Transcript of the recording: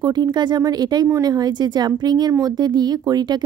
কঠিন কাজ আমার এটাই মনে হয় যে জাম্পরিংয়ের মধ্যে দিয়ে কড়িটাকে।